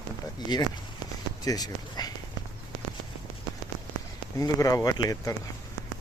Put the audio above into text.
ఏం చేసారు? ఎందుకు రావు అట్లా చేస్తారు?